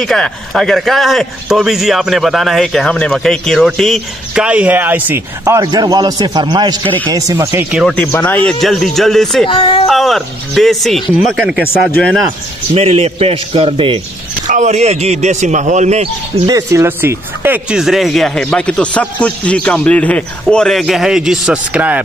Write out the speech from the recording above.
खाया? अगर खाया है तो भी जी आपने बताना है कि हमने मकई की रोटी खाई है ऐसी। और घर वालों से फरमाइश करें कि ऐसी मकई की रोटी बनाइए जल्दी जल्दी से और देसी मक्खन के साथ जो है ना मेरे लिए पेश कर दे। और ये जी देसी माहौल में देसी लस्सी, एक चीज रह गया है, बाकी तो सब कुछ जी कंप्लीट है, वो रह गया है जी सब्सक्राइब।